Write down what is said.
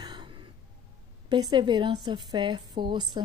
Perseverança, fé, força.